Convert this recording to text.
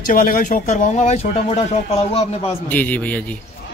बच्चे वाले का भी शौक करवाऊंगा भाई, छोटा मोटा शौक पड़ा हुआ अपने पास में। जी जी भैया जी।